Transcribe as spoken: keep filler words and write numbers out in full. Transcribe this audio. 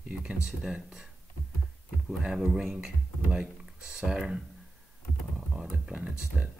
You can see that it will have a ring like Saturn or other planets that.